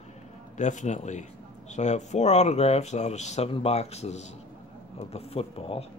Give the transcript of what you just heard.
Definitely. So I have 4 autographs out of 7 boxes of the football.